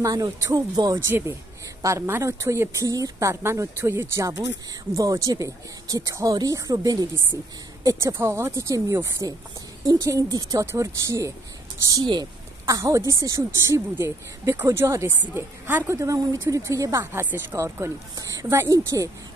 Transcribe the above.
من و تو واجبه، بر من و توی پیر، بر من و توی جوان واجبه که تاریخ رو بنویسیم، اتفاقاتی که میفته، اینکه این دیکتاتور کیه، چیه، احادیثشون چی بوده، به کجا رسیده. هر کدوممون می‌تونیم توی یه مبحثش کار کنیم و اینکه.